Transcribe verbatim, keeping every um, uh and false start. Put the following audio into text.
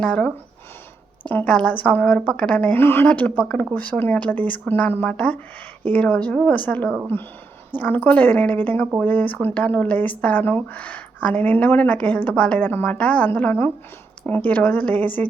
ఇంకా అలా స్వామివారి పక్కన నేను కూడా అట్లా పక్కన కూర్చొని అట్లా తీసుకున్నాను అనమాట. ఈరోజు అసలు అనుకోలేదు నేను ఈ విధంగా పూజ చేసుకుంటాను, లేస్తాను అని. నిన్న కూడా నాకు హెల్త్ బాగాలేదనమాట. అందులోనూ ఇంక ఈరోజు లేచి.